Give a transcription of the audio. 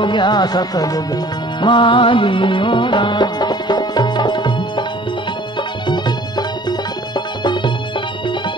गया सतयुग मालियो राम।